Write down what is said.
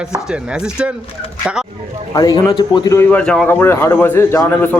Assistant টাকা। আর এখানে হচ্ছে প্রতি রবিবার জামা কাপড়ের হাট বসে, যা নেবে সব।